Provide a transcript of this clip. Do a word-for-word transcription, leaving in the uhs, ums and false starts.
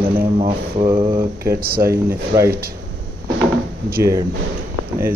The name of uh, cat's eye nephrite jade.